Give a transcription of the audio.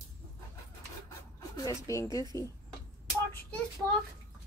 You guys are being goofy. Watch this box.